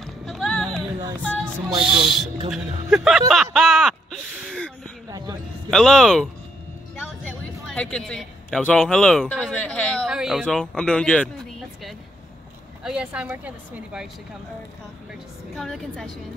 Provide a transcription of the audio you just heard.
Hello. Now here lies some white girls coming up. Hello. That was it. We just wanted Hey, Kinsey. That was all. Hello. That was it. Hey, how are you? That was all. I'm doing good. That's good. Oh yes, I'm working at the smoothie bar. You should come. Or coffee. Purchase smoothie. Come to the concession.